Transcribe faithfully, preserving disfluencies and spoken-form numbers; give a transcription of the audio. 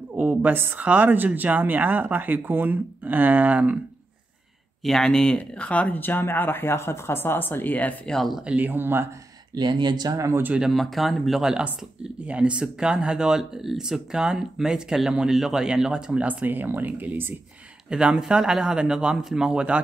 وبس خارج الجامعة راح يكون يعني خارج الجامعة راح ياخذ خصائص ال EFL اللي هم، لأن هي الجامعة موجودة بمكان بلغة الأصل، يعني السكان هذول السكان ما يتكلمون اللغة، يعني لغتهم الأصلية هي مو الإنجليزي. إذا مثال على هذا النظام مثل ما هو.